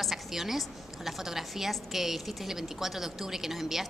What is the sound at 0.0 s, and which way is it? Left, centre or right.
A woman's voice, centre.